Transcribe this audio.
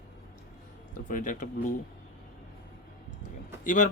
তারপর এটা একটা ব্লু। এবার।